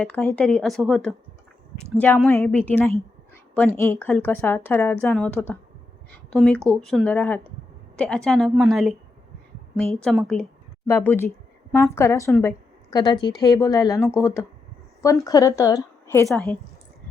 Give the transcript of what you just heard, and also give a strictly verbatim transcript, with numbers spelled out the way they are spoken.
काहीतरी असं होतं, ज्यामुळे भीती नाही, पण एक हलकासा थरार जाणवत होता. "तुम्ही खूप सुंदर आहात," ते अचानक म्हणाले. मी चमकले. बाबूजी. माफ करा सूनबाई, कदाचित हे बोलायला नको होतं. पण खरं तर हेच आहे.